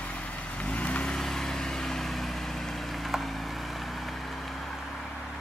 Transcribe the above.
(no speech)